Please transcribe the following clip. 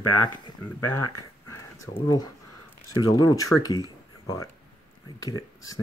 Back in the back. It's a little, seems a little tricky, but I get it.